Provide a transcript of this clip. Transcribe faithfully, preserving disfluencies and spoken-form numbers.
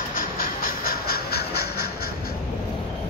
(no speech)